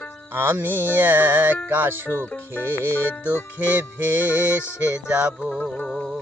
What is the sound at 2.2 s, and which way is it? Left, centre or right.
Music, left.